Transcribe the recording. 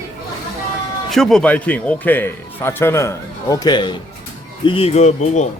슈퍼 바이킹 오케이. 4,000원 오케이. 이게 그 뭐고?